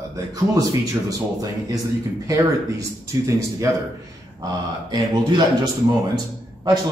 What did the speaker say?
The coolest feature of this whole thing is that you can pair these two things together. And we'll do that in just a moment. Actually,